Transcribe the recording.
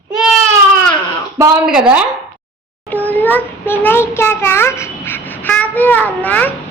బాగుంది కదా? హ్యాపీ.